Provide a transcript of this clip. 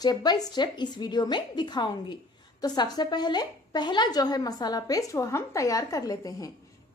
Step by step इस video में दिखाऊंगी। तो सबसे पहले पहला जो है मसाला पेस्ट वो हम तैयार कर लेते हैं।